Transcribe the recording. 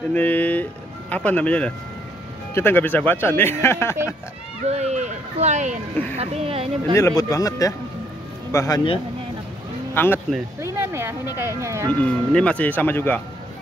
Ini apa namanya ya? Kita nggak bisa baca nih. Ini Page Klein. Tapi ya ini lembut banget ya. Bahannya. Enak. Anget nih. Linen ya ini kayaknya ya. Ini masih sama juga.